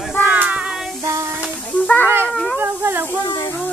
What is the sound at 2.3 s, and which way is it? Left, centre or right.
Speech, centre.